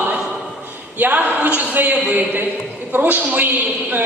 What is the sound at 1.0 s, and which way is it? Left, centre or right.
A man's voice, right.